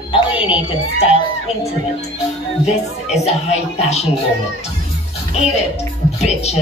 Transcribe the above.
Alienated style intimate. This is a high fashion moment. Eat it, bitches.